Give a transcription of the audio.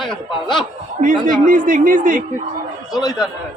নিচ দিক, নিচ দিক, নিচ দিক।